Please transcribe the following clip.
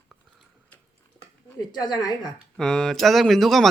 이 짜장 아이가? 어, 짜장면 누가